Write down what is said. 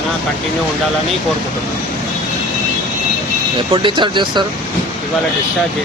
Continue ఉండాలని కోరుకుంటున్నాను. ఎప్పుడు డిశ్చార్జ్ చేస్తారు? ఇవాళ డిశ్చార్జ్.